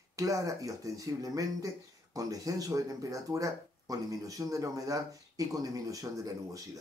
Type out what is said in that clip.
Clara y ostensiblemente, con descenso de temperatura, con disminución de la humedad y con disminución de la nubosidad.